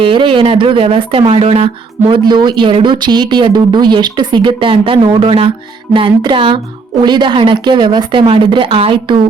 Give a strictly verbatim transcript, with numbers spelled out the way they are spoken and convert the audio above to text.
ಬೇರೆ ಏನಾದರೂ ವ್ಯವಸ್ಥೆ ಮಾಡೋಣ. ಮೊದಲು ಎರಡು ಚೀಟಿಯ ದುಡ್ಡು ಎಷ್ಟು ಸಿಗುತ್ತೆ ಅಂತ ನೋಡೋಣ. ನಂತರ ಉಳಿದ ಹಣಕ್ಕೆ ವ್ಯವಸ್ಥೆ ಮಾಡಿದ್ರೆ ಆಯ್ತು.